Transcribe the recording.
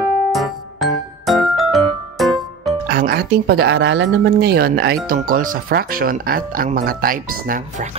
Ang ating pag-aaralan naman ngayon ay tungkol sa fraction at ang mga types ng fraction.